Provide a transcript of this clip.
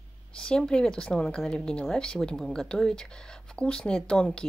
Всем привет! Вы снова на канале Евгения Лайф. Сегодня будем готовить вкусные тонкие